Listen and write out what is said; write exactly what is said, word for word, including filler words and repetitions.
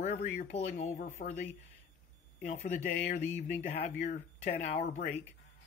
Wherever you're pulling over for the, you know, for the day or the evening to have your ten hour break.